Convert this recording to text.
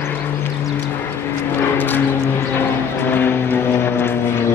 (no speech)